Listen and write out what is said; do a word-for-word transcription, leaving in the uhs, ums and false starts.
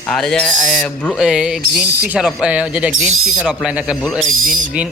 আর এই যে blue green fisher, যেটা green fisher offline একটা গ্রিন গ্রিন।